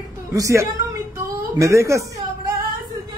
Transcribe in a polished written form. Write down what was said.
Lucia, Ya no me toques. ¿Me dejas? No me abraces, ya.